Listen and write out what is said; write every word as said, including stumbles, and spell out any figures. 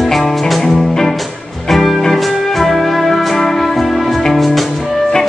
(no speech)